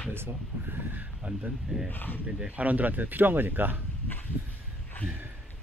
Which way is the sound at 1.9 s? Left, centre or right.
Left.